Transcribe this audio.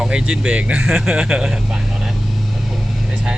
ของ Engine Brake นะ ฟังเรานะถ้าคุณไม่ใช้